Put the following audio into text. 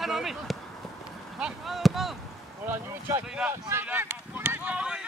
Well done, you and Jake. See that, see that.